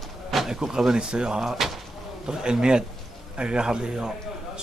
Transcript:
Ay ku qabanaysay oo ahaa dood cilmiyeed lagaga hadlayo.